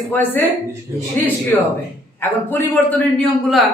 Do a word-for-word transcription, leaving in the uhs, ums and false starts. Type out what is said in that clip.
ভয়েসে নিষ্ক্রিয় হবে। এখন পরিবর্তনের নিয়মগুলা।